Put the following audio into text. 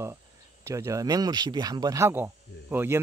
맹물 시비 한번 하고, 예.